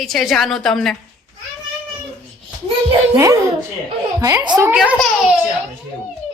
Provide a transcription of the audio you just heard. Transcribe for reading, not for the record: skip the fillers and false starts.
છે જાનુ તમને? હે, શું કયો?